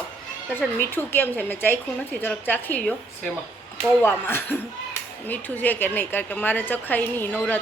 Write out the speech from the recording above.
દર્શન, મીઠું કેમ છે? મેં ચાખ્યું નથી, જરાક ચાખી લ્યો. શેમાં? પૌવામાં મીઠું છે કે નહીં, કારણ કે મારે ચખાઈ નહીં. નવરા.